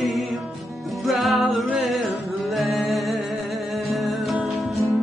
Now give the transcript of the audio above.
The prowler and the lamb.